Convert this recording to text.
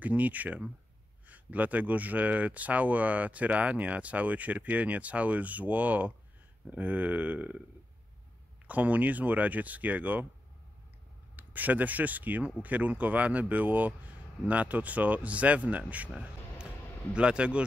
Gniciem, dlatego że cała tyrania, całe cierpienie, całe zło komunizmu radzieckiego przede wszystkim ukierunkowane było na to, co zewnętrzne. Dlatego,